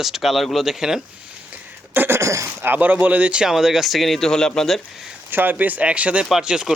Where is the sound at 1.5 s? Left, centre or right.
Right.